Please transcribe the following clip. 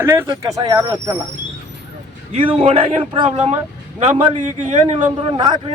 ಅಲ್ಲೇ ಇರ್ತದೆ ಕಸ, ಯಾರು ಎತ್ತಲ್ಲ. ಇದು ಓಣ್ಯಾಗಿನ ಪ್ರಾಬ್ಲಮ್. ನಮ್ಮಲ್ಲಿ ಈಗ ಏನಿಲ್ಲ ಅಂದ್ರು 4.